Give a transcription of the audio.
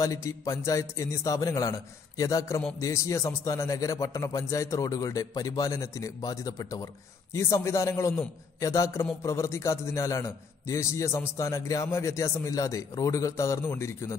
Municipality, panchayat എന്നീ സ്ഥാപനങ്ങളാണ് യഥാക്രമം ദേശീയ, സംസ്ഥാന, നഗര, പട്ടണ പഞ്ചായത്ത് റോഡുകളുടെ പരിപാലനത്തിന് ബാധ്യതപ്പെട്ടവർ. ഈ സംവിധാനങ്ങളൊന്നും യഥാക്രമം പ്രവർത്തിക്കാത്തതിനാലാണ് ദേശീയ, സംസ്ഥാന, ഗ്രാമ വ്യത്യാസമില്ലാതെ റോഡുകൾ തകർന്നുകൊണ്ടിരിക്കുന്നത്.